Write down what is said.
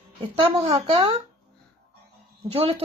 Estamos acá. Yo le estoy